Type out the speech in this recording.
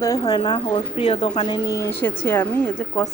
হয় না, ওর প্রিয় দোকানে নিয়ে এসেছি আমি। এই যে।